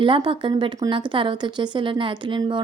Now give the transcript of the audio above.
ఇలా పక్కన పెట్టుకున్నాక తర్వాత వచ్చేసి ఇలా నేతలిన్.